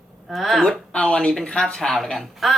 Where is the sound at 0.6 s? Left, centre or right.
Centre.